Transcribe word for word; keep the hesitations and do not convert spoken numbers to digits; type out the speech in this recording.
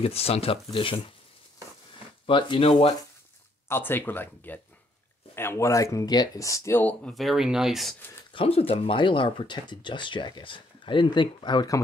Get the Suntuf edition. But you know what? I'll take what I can get. And what I can get is still very nice. Comes with the Mylar protected dust jacket. I didn't think I would come